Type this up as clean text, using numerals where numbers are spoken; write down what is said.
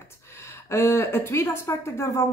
Het tweede aspect dat ik daarvan